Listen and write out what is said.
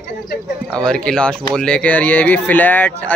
Over की last ball लेके, और ये भी फ्लैट।